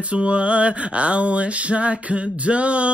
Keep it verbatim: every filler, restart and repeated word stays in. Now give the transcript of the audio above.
It's what I wish I could do.